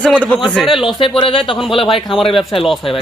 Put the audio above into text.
মধ্যে পড়তেছে। লসে পড়ে যায়, তখন বলে ভাই খামারের ব্যবসায় লস হয় ভাই।